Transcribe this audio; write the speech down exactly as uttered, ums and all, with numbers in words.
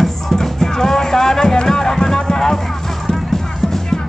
โจจานักเขียนหน้าธรรมนัสนะครับ